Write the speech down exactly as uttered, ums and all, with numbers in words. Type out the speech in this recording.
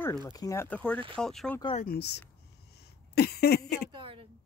We're looking at the horticultural gardens. Glendale Garden.